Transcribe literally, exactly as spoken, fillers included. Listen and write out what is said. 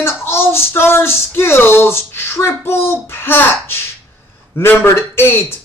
All-Star Skills triple patch, numbered eight.